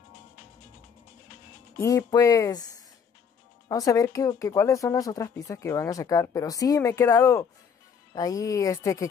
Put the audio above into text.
Y pues vamos a ver cuáles son las otras pistas que van a sacar. Pero sí, me he quedado ahí, que